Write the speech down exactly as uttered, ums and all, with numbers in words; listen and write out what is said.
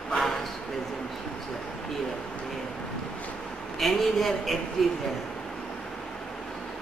Past, present, future, here, there, anywhere, everywhere.